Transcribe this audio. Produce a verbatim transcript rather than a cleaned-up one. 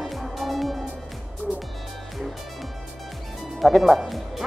Sakit, Mbak?